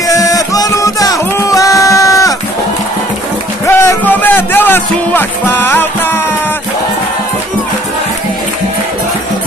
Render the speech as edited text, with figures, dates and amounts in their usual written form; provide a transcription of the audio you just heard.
É dono da rua, quem cometeu as suas faltas.